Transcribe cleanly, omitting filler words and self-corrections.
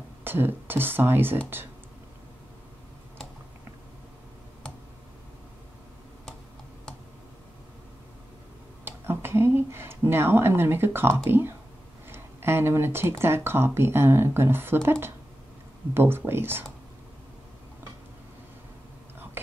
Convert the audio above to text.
to size it. Okay, now I'm going to make a copy, and I'm going to take that copy and I'm going to flip it both ways.